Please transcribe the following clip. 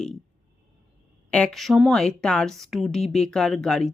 এক সময় তার স্টুডিবেকার গাড়ি।